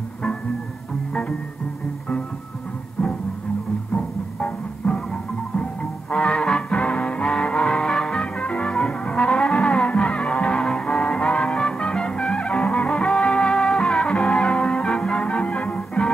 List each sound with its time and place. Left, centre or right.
3.0 s music: left
8.4 s music: left